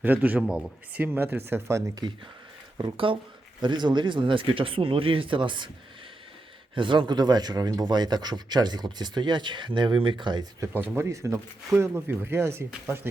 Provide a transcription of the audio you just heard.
Вже дуже мало. 7 метрів — це файненький рукав. Різали, різали, не знаю, скільки часу, ну ріжеться нас зранку до вечора. Він буває так, що в черзі хлопці стоять, не вимикається. Той плазморіз, він в пилові, в грязі. Бачите,